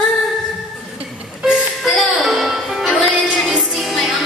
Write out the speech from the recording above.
Hello, I want to introduce to you my